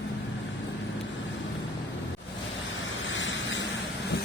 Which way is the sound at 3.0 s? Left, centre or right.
Left.